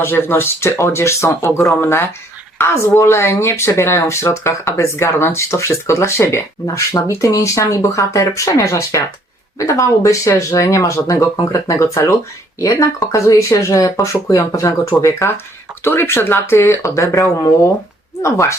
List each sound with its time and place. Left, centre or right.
0.0 s speech: left